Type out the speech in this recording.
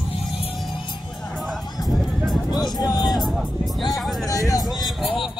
Cabeleireiro, show de bola.